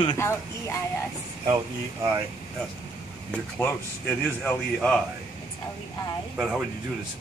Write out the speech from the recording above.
L-E-I-S. L-E-I-S. You're close. It is L-E-I. It's L-E-I. But how would you do this?